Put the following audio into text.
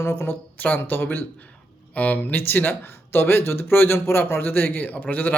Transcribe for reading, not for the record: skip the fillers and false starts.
কোনো ত্রাণ তহবিল নিচ্ছি না। তবে যদি প্রয়োজন পড়ে আপনারা যদি।